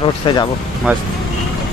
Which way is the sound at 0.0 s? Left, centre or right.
Centre.